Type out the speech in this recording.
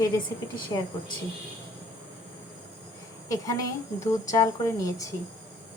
এই রেসিপিটি শেয়ার করছি। এখানে দুধ জাল করে নিয়েছি।